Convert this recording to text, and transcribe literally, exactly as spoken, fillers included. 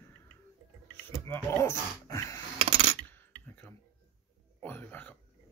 Snip that off and come all the way back up.